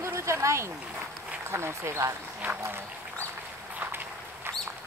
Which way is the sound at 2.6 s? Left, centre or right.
Right.